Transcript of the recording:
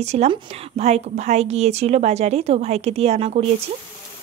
ছিলাম, ভাই গিয়েছিল বাজারে, তো ভাইকে দিয়ে আনা করিয়েছি।